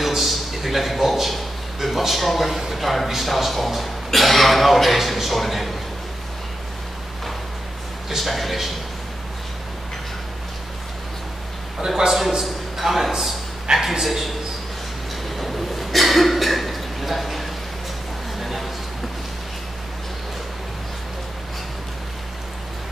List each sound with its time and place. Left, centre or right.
0.0 s a sound: centre
2.7 s speech: centre
8.2 s speech: centre
12.1 s a man's voice: centre
14.0 s speech: centre
15.3 s a sound: centre